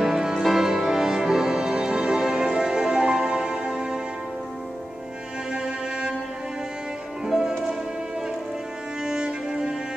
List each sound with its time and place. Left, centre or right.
0.0 s music: centre
5.5 s music: right
7.2 s music: centre
9.0 s music: centre